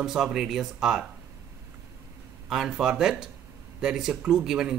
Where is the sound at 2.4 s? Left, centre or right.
Centre.